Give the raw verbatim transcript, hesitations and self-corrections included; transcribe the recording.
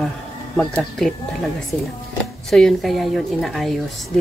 Magka-clip talaga sila. So yun, kaya yun inaayos.